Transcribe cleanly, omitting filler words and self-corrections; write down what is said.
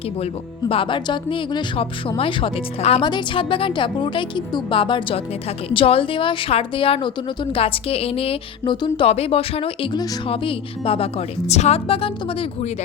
কি বলবো, বাবার যত্নে এগুলো সব সময় সতেজ থাকে। আমাদের ছাদ বাগানটা পুরোটাই কিন্তু বাবার যত্নে থাকে। জল দেওয়া, সার দেওয়া, নতুন নতুন গাছকে এনে নতুন টবে বসানো, এগুলো সবই বাবা করে। ছাদ বাগান তোমাদের ঘুরিয়ে।